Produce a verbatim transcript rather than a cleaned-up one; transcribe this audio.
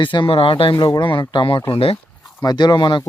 December ఆ టైంలో కూడా మనకు టమాటా ఉండే. మధ్యలో మనకు.